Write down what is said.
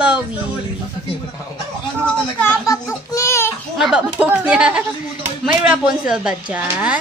Chloe. Kababuk ni. Mababok niya. May Rapunzel ba dyan?